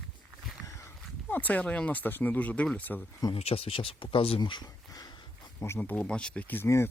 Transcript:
Ну, а цей район нас теж не дуже дивляться, але ми його час від часу показуємо, щоб можна було бачити, які зміни.